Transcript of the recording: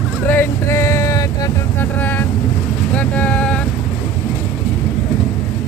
Train train train train train train.